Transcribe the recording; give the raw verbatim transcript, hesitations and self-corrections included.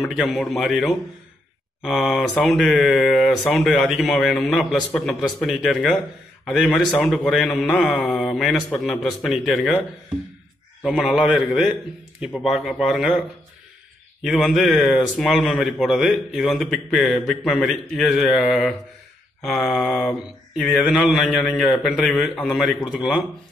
ஆட்டோமேட்டிக்காக மோடு மாறிடும். Sound sound அதிகமாக வேணும்னா ப்ளஸ் பட்டனை ப்ரெஸ் பண்ணிக்கிட்டே இருங்க. அதே மாதிரி சவுண்டு குறையணும்னா மைனஸ் பட்டனை ப்ரெஸ் பண்ணிக்கிட்டே இருங்க. ரொம்ப நல்லாவே இருக்குது. இப்போ பார்க்க பாருங்கள், இது வந்து ஸ்மால் மெமரி போடுறது, இது வந்து big big memory. இது எதுனாலும் நீங்கள் நீங்கள் பென்ட்ரைவு அந்த மாதிரி கொடுத்துக்கலாம்.